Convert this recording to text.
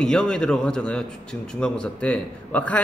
2학년이 들어가잖아요. 지금 중간고사 때. What kind